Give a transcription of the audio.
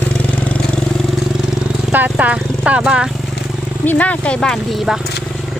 ตาว่ามีนาใกล้บ้านดีบ่